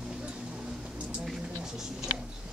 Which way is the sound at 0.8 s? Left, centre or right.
Right.